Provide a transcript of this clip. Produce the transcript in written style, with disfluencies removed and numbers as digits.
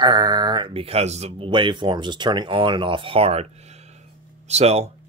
because the waveform's just turning on and off hard. So